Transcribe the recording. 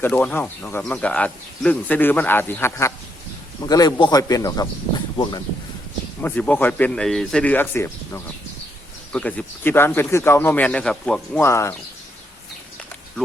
กระโดนเฮาเนาะครับมันก็อาจลึงไส้ดือมันอาจสิฮัดๆมันก็เลยบ่ค่อยเป็นหรอกครับ พวกนั้น มันสิบ่ค่อยเป็นไอ้ไส้ดืออักเสบเนาะครับ เพิ่นก็สิคิดว่ามันเป็นคือเก่าบ่แม่นนะครับ พวกงัว